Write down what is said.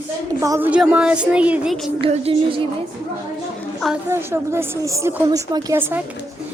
Ballıca mağarasına girdik. Gördüğünüz gibi. Arkadaşlar, burada sesli konuşmak yasak.